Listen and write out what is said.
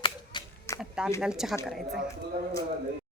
आता आपल्याला चहा करायचा आहे.